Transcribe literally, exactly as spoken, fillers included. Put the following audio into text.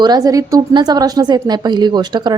दोरा जरी तुटण्याचा प्रश्नच येत नाही पहिली गोष्ट, कारण.